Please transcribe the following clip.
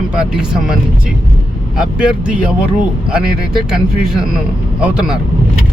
పార్టీకి సంబంధించి అభ్యర్థి ఎవరు అనేది అయితే కన్ఫ్యూజన్ అవుతున్నారు.